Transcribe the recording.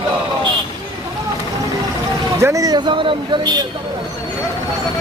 ജനകീയ സമരം, ജനകീയ സമരം.